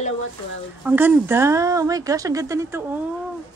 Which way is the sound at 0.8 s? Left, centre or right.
Centre.